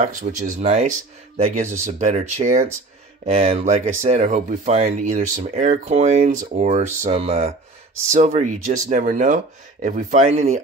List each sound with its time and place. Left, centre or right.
0.0 s speech: right